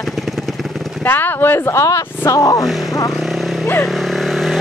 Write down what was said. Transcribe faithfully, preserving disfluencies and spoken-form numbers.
That was awesome.